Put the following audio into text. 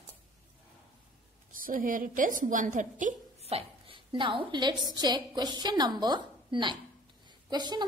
So here it is 135. Now let's check question number 9. Question